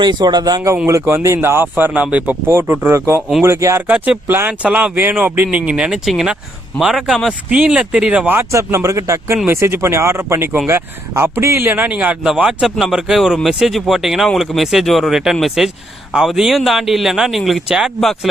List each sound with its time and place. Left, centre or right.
0.0 s a man's voice: right
1.0 s speech: right
1.7 s speech: centre
2.5 s speech: right
3.8 s speech: centre
4.3 s a man's voice: right
8.3 s a man's voice: right; by 18.3 s centre